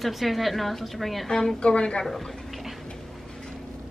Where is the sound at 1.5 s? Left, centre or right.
Left.